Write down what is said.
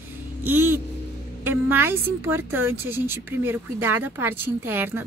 E é mais importante a gente primeiro cuidar da parte interna.